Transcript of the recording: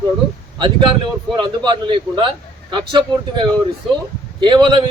అధికారులు ఎవరు ఫోన్ అందుబాటులో లేకుండా కక్షపూర్తిగా వ్యవహరిస్తూ కేవలం.